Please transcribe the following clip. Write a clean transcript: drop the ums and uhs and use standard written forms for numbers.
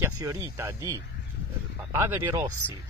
Fiorita di papaveri rossi.